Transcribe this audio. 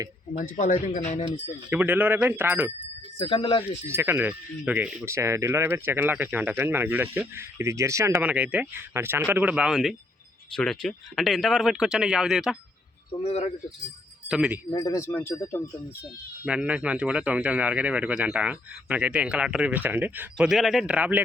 మంచి పాలు అయితే ఇంకా 9 9 ఇస్తాను. ఇప్పుడు డెలివరీ అయిపోయింది third? Second lock చేసింది. సెకండ్. ఓకే, ఇప్పుడు డెలివరీ అయిపోయింది, సెకండ్ లాక్ వచ్చింది అంట ఫ్రెండ్స్. మనకి చూడొచ్చు, ఇది జెర్సీ అంట మనకైతే. అంటే చనకట్టు కూడా బాగుంది, చూడొచ్చు. అంటే ఎంతవరకు పెట్టుకోవచ్చు అన్న యాభై దేవత? 9 వరకు వచ్చింది. 9. మెయింటెనెన్స్ మంచి ఉంటే 9 9 ఇస్తాను. మెయింటెనెన్స్ మంచిగా కూడా 9 9 వరకు అయితే పెట్టుకోవచ్చు అంట. మనకైతే ఇంకా లెటర్ చూపిస్తారండి. పొద్దుగాల అయితే డ్రాప్.